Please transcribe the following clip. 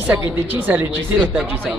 Que te hechiza, el hechicero está hechizado.